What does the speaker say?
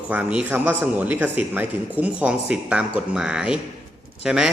ความนี้คำว่าสงวนลิขสิทธิ์หมายถึงคุ้มครองสิทธิ์ตามกฎหมาย ใช่ไหม